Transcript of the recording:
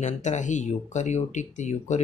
नंतर आहे युकॅरियोटिक. तर.